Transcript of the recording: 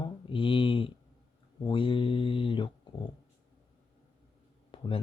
25165 보면.